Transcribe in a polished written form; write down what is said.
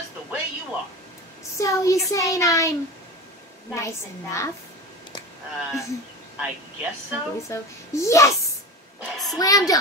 The way you are. So you're saying I'm nice enough? I guess so. So. Yes! Slam dunk.